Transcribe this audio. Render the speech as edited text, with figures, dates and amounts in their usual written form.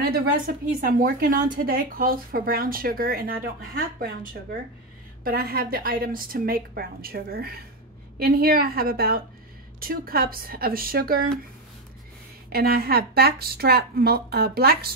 One of the recipes I'm working on today calls for brown sugar, and I don't have brown sugar, but I have the items to make brown sugar. In here I have about 2 cups of sugar, and I have blackstrap